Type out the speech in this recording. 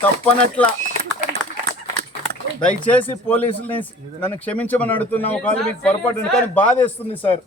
తప్పనట్ల. దయచేసి పోలీసుల్ని నన్ను క్షమించమని అడుగుతున్నా. ఒకవేళ మీకు పొరపాటు కానీ బాధేస్తుంది సార్.